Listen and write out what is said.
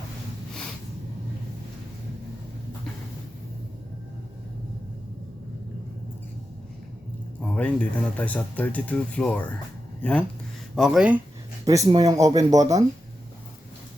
Okay, dito na tayo sa 32 floor. Yan. Okay. Press mo yung open button.